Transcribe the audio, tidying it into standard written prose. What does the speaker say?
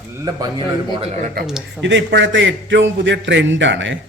നല്ല ഭംഗിയുള്ള ഒരു മോഡലാണ് കേട്ടോ. ഇത് ഇപ്പോഴത്തെ ഏറ്റവും പുതിയ ട്രെൻഡാണ്.